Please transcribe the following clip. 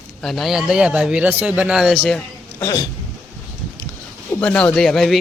અને અહીંયા દયા ભાભી રસોઈ બનાવે છે. શું બનાવો દયા ભાભી?